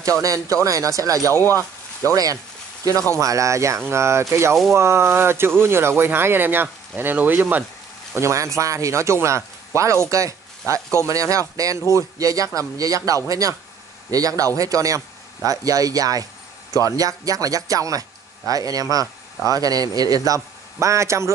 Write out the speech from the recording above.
Chỗ nên chỗ này nó sẽ là dấu đèn chứ nó không phải là dạng cái dấu chữ như là quay thái nha anh em nha. Để anh em lưu ý giúp mình. Còn nhưng mà Alpha thì nói chung là quá là ok. Đấy, cùng anh em theo đen thui, dây dắt là dây dắt đồng hết nhá. Dây dắt đồng hết cho anh em. Đấy, dây dài chuẩn, dắt là dắt trong này. Đấy anh em ha. Đó cho anh em yên tâm. 350.